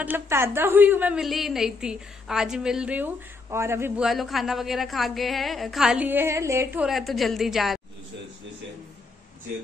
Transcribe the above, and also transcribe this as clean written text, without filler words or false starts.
मतलब पैदा हुई हूँ मैं मिली ही नहीं थी, आज मिल रही हूँ। और अभी बुआ लोग खाना वगैरह खा गए हैं, खा लिए हैं, लेट हो रहा है तो जल्दी जा।